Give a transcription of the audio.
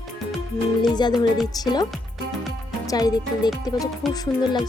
লিজা ধরে দিচ্ছিল। চারিদিকটা দেখতে পাচ্ছ খুব সুন্দর লাগছে।